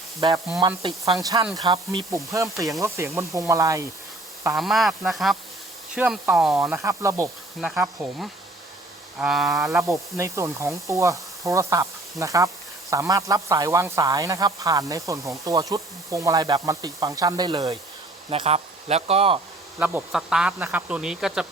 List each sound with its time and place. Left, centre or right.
0.2 s sizzle: centre
1.2 s speech: centre
4.4 s speech: centre; by 19.4 s right
19.8 s speech: centre